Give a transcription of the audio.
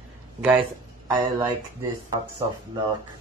Guys, I like this cups of milk.